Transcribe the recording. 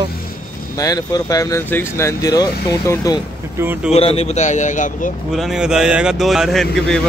9459690222। 2 2 पूरा नहीं बताया जाएगा आपको, पूरा नहीं बताया जाएगा। दो आ रहे हैं इनके पेपर।